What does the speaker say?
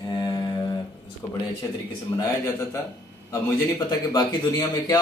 उसको बड़े अच्छे तरीके से मनाया जाता था। अब मुझे नहीं पता कि बाकी दुनिया में क्या।